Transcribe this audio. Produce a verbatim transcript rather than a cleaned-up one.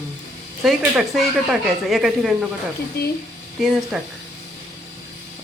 सगळीकडे टाक, सगळीकडे टाकायचं, एका ठिकाणी नको टाकू. किती? तीनच टाक.